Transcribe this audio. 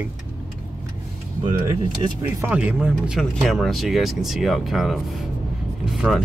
But it's pretty foggy. I'm going to turn the camera so you guys can see out kind of in front.